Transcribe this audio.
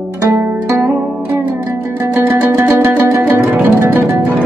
(no speech)